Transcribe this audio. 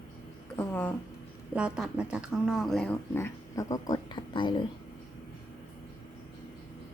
เราตัดมาจากข้างนอกแล้วนะเราก็กดถัดไปเลย